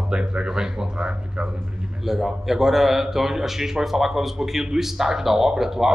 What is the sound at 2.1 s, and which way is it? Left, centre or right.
A man's voice, centre.